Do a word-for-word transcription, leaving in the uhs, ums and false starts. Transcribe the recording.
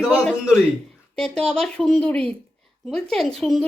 সুন্দরী। তে তো আবার সুন্দরী, বুঝছেন, সুন্দর।